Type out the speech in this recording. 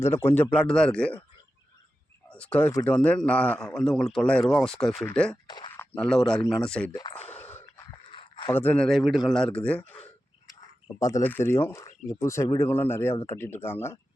கிட்டத்தட்ட கொஞ்சம் பிளாட்டு தான் இருக்குது. ஸ்கொயர் ஃபீட்டு வந்து நான் வந்து உங்களுக்கு 900 ரூபா ஸ்கொயர் ஃபீட்டு. நல்ல ஒரு அருமையான சைட்டு. பக்கத்தில் நிறைய வீடுகள்லாம் இருக்குது, பார்த்தாலே தெரியும். இங்கே புதுசாக வீடுகள்லாம் நிறையா வந்து கட்டிகிட்ருக்காங்க.